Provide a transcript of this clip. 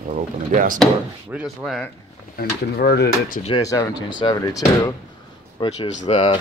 I'll open the gas door. We just went and converted it to J1772, which is the